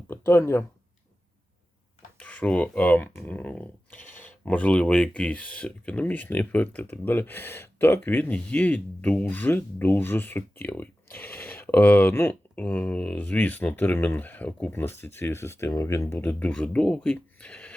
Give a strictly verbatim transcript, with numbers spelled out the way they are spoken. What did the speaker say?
Питання, що а, м, можливо, якийсь економічний ефект і так далі. Так, він є дуже-дуже суттєвий. Е, ну, е, звісно, термін окупності цієї системи, він буде дуже довгий.